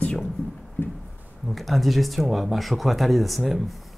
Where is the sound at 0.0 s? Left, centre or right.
Left.